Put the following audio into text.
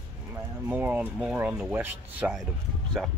More on the west side of South.